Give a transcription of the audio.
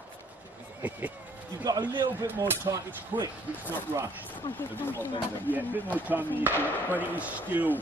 You've got a little bit more time. It's quick, but it's not rushed. Yeah, a bit more time than you think, but it is still.